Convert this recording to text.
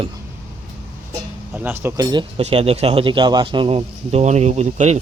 આ નાસ્તો કરી દે, પછી આ દક્ષા હોતી કે આ વાસણનું ધોવાનું એવું બધું કરીને.